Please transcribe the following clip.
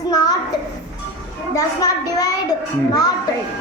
Not does not divide not.